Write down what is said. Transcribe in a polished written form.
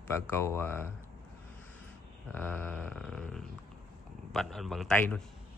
Và cầu vặn bằng tay luôn.